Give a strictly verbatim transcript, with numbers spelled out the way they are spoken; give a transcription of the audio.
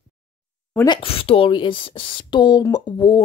Our next story is Storm Warning.